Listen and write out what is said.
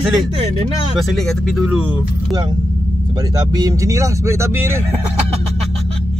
Selit. Dia nak. Kau selit kat tepi dulu. Kurang. Sebalik tabir macam ni lah, sebalik tabir dia.